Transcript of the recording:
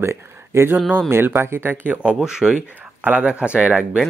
এজন্য মেল পাখিটাকে অবশ্যই আলাদা খাঁচায় রাখবেন।